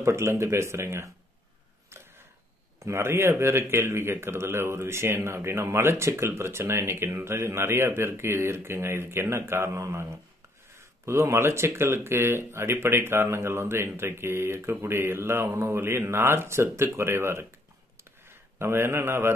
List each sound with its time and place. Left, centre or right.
0.0 s speech: right
2.8 s speech: right
17.9 s a sound: right